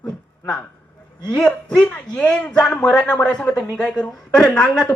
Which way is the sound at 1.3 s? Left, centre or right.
Centre.